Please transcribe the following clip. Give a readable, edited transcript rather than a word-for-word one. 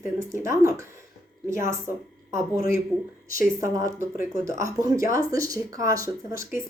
На сніданок м'ясо або рибу, ще й салат, до прикладу, або м'ясо, ще й кашу. Це важкий.